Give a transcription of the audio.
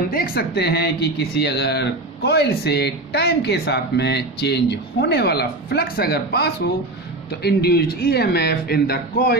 हम देख सकते हैं कि किसी अगर कॉइल से टाइम के साथ में चेंज होने वाला फ्लक्स अगर पास हो तो induced EMF in the coil।